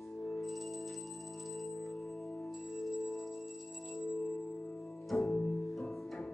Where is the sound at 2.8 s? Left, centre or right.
Centre.